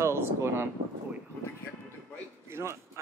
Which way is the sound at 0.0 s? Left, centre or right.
Right.